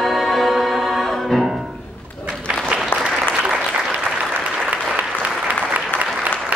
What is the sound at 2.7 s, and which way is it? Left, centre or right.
Applause, right.